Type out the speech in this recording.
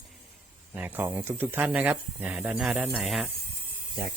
นะของทุกๆท่านนะครับนะด้านหน้าด้านไหนฮะ อยาก